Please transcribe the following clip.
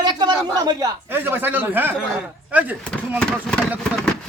একেবারে মুড়া মারিয়া। এই যে ভাই সাইলা লই, হ্যাঁ, এই যে সুমন সুকাইলা।